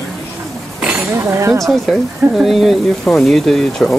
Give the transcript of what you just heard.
Where they are. That's okay. No, you're fine. You do your job.